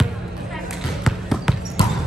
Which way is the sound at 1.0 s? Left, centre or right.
Centre.